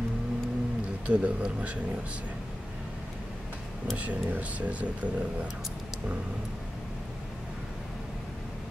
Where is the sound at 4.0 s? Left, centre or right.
Right.